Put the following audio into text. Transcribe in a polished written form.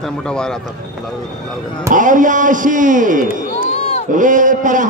मोटा बाहर आता लाल लाल। और ये आशीष वे पर।